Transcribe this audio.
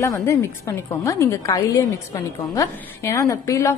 வந்து மிக்ஸ் பண்ணிக்கோங்க. நீங்க கையிலேயே மிக்ஸ் பண்ணிக்கோங்க. ஏன்னா அந்த பீல் ஆஃப்